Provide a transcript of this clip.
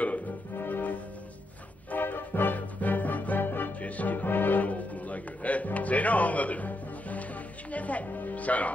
Keskin hançeri olduğuna göre... Seni anladım. Şimdi efendim. Sen